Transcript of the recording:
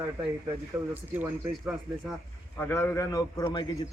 Art आहे इथं, जिथं जसं की one page translation हा आगळा वेगळा नवक्रम आहे की जिथं.